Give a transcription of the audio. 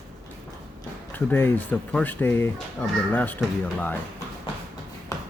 Today is the first day of the rest of your life.